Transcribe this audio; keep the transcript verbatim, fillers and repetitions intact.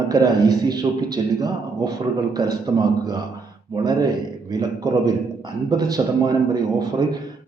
Anakkara easy ഷോപ്പിൽ ചെല്ലുക, ഓഫറുകൾ കരസ്ഥമാക്കുക. വളരെ വിലക്കുറവിൽ അൻപത് ശതമാനം വരെ ഓഫറിൽ.